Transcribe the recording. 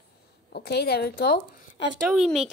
Okay, there we go. After we make